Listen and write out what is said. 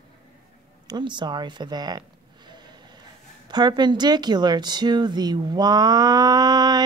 I'm sorry for that. Perpendicular to the